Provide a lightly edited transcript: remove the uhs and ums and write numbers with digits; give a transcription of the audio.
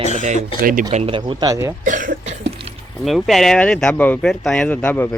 બધા જયદીપભાઈ બધા હોતા છે. અમે ઉપર આવ્યા છે ધાબા ઉપર, તો અહીંયા તો ધાબા ઉપર.